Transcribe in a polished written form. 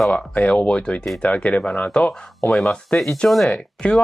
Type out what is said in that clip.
は、覚えておいていただければなと思います。で、一応ね、Q&A